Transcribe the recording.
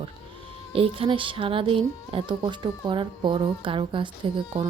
এইখানে সারাদিন এত কষ্ট করার পরও কারো কাছ থেকে কোনো